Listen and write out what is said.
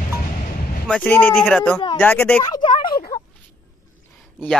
मछली नहीं दिख रहा तो जाके देख। या।